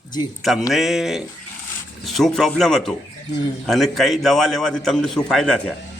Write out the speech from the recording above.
જી. તમને શું પ્રોબ્લેમ હતો અને કઈ દવા લેવાથી તમને શું ફાયદા થયા?